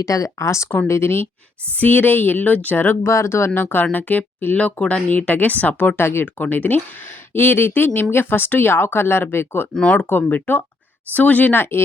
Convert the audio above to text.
ನೀಟಾಗಿ ಹಾಸ್ಕೊಂಡಿದ್ದೀನಿ. ಸೀರೆ ಎಲ್ಲೂ ಜರುಗಬಾರ್ದು ಅನ್ನೋ ಕಾರಣಕ್ಕೆ ಪಿಲ್ಲೋ ಕೂಡ ನೀಟಾಗಿ ಸಪೋರ್ಟಾಗಿ ಇಟ್ಕೊಂಡಿದ್ದೀನಿ. ಈ ರೀತಿ ನಿಮಗೆ ಫಸ್ಟು ಯಾವ ಕಲರ್ ಬೇಕು ನೋಡ್ಕೊಂಬಿಟ್ಟು ಸೂಜಿನ.